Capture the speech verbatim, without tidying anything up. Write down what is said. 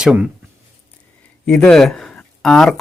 ഇത് ആർക്ക്.